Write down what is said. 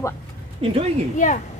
Induk iki? Iya.